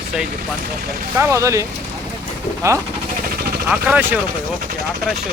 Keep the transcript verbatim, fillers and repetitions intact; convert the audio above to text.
Size आहे पंचावन्न. काय भाव झाले? हा, अकराशे रुपये. ओके, अकराशे.